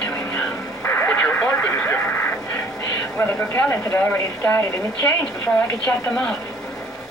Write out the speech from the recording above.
Doing now. But your orbit is different. Well, the propellers had already started, and it changed before I could shut them off.